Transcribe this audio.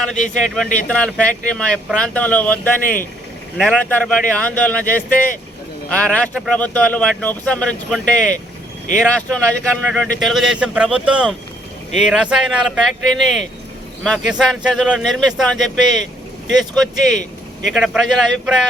తీసేటువంటి ethanol factory మా ప్రాంతంలో వద్దని నెలల తరబడి ఆందోళన చేస్తే ఆ రాష్ట్ర ప్రభుత్వాలు వాటిని ఉపసంహరించుకుంటే ఈ రాష్ట్రంలో అధికారంలో ఉన్నటువంటి తెలుగుదేశం ప్రభుత్వం ఈ రసాయనాల ఫ్యాక్టరీని మా కిసాన్ సెజ్లో నిర్మిస్తామని చెప్పి తీసుకొచ్చి ఇక్కడ ప్రజల అభిప్రాయాలు.